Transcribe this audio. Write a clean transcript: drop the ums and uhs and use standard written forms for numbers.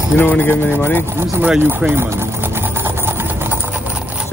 You don't want to give him any money? Give me some of that Ukraine money.